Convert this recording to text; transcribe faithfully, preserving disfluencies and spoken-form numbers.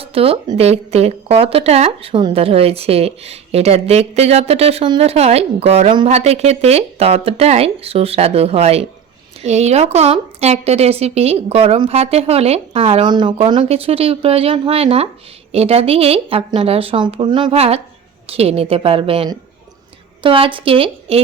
তো দেখতে কতটা সুন্দর হয়েছে। এটা দেখতে যতটা সুন্দর হয়, গরম ভাতে খেতে ততটাই সুস্বাদু হয়। এই রকম একটা রেসিপি গরম ভাতে হলে আর অন্য কোনো কিছুরই প্রয়োজন হয় না। এটা দিয়েই আপনারা সম্পূর্ণ ভাত খেয়ে নিতে পারবেন। তো আজকে এই।